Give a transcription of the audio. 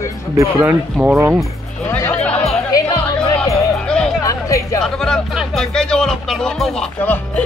Different Morong.